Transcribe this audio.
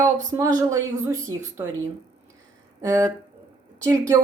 Обсмажила їх з усіх сторін. Тільки